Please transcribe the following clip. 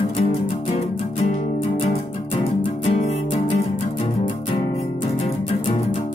(no speech)